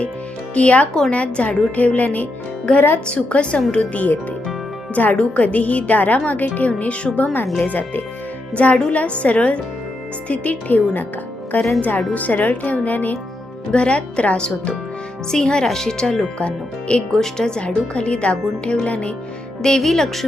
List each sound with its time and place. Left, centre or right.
0.5 s a woman's voice: left
3.1 s a woman's voice: left
8.5 s a woman's voice: left
13.7 s speech: left
19.6 s speech: centre